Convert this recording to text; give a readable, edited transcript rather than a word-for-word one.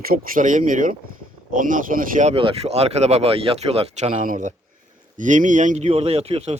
Çok kuşlara yem veriyorum. Ondan sonra şey yapıyorlar. Şu arkada baba yatıyorlar çanağın orada. Yemi yiyen gidiyor orada yatıyor.